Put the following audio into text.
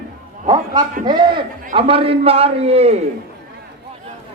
พบกับเทพอมรินทร์วารี